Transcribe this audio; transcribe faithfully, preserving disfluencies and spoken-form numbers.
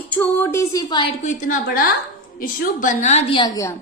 छोटी सी फाइट को इतना बड़ा इशू बना दिया गया।